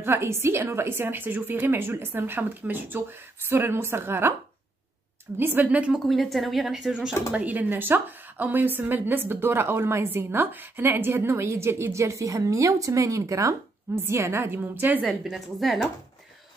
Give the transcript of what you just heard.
الرئيسي، لأنه الرئيسي غنحتاجو فيه غير معجون الأسنان والحامض كما شفتوا في الصورة المصغرة. بالنسبة للبنات المكونات الثانوية غنحتاجو ان شاء الله إلى النشا أو ما يسمى البنات بالذره أو المايزينا. هنا عندي هاد النوعية ديال ايديال فيها 180 غرام، مزيانه هذه ممتازة البنات غزاله.